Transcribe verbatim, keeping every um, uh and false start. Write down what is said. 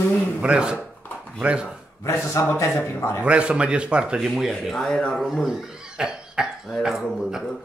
Vrea să, vrea, Vrea să saboteze filmarea. Vrea să mă despartă de muiere. Aia era româncă. Aia era româncă.